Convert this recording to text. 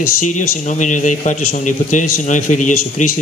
Sirius, in nomine Dei Patris Omnipotens, in nomine Filii Iesu Christi.